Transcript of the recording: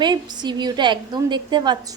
C ভিউটা একদম দেখতে পাচ্ছ।